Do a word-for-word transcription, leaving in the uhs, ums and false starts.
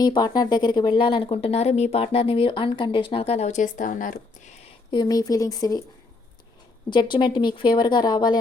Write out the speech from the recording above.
మీ partner దగ్గరికి వెళ్ళాలనుకుంటున్నారు. మీ పార్ట్నర్ని మీరు అన్కండిషనల్గా love చేస్తూ ఉన్నారు. ఇవి మీ ఫీలింగ్స్. ఇవి జడ్జిమెంట్ మీకు ఫేవర్గా రావాలి.